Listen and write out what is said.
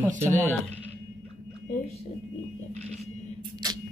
করছে মরা।